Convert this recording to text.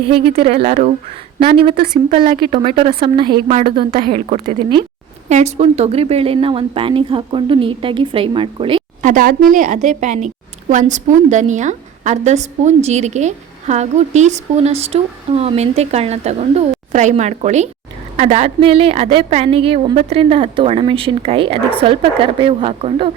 ಹೇಗಿದ್ದೀರಾ ಎಲ್ಲರೂ? ನಾನಿವತ್ತು ಸಿಂಪಲ್ಲಾಗಿ ಟೊಮೆಟೊ ರಸಮ್ನ ಹೇಗೆ ಮಾಡೋದು ಅಂತ ಹೇಳ್ಕೊಡ್ತಿದ್ದೀನಿ. 2 ಸ್ಪೂನ್ ತೊಗರಿಬೇಳೆನ ಒಂದು ಪ್ಯಾನಿಗೆ ಹಾಕ್ಕೊಂಡು ನೀಟಾಗಿ ಫ್ರೈ ಮಾಡ್ಕೊಳ್ಳಿ. ಅದಾದಮೇಲೆ ಅದೇ ಪ್ಯಾನಿಗೆ 1 ಸ್ಪೂನ್ ಧನಿಯಾ, ಅರ್ಧ ಸ್ಪೂನ್ ಜೀರಿಗೆ ಹಾಗೂ ಟೀ ಸ್ಪೂನಷ್ಟು ಮೆಂತೆಕಾಳನ್ನ ತಗೊಂಡು ಫ್ರೈ ಮಾಡ್ಕೊಳ್ಳಿ. ಅದಾದಮೇಲೆ ಅದೇ ಪ್ಯಾನಿಗೆ 9ರಿಂದ 10 ಒಣಮೆಣಸಿನ್ಕಾಯಿ, ಅದಕ್ಕೆ ಸ್ವಲ್ಪ ಕರಿಬೇವು ಹಾಕ್ಕೊಂಡು.